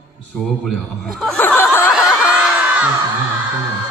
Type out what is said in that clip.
受不了。这啥呀？受不了。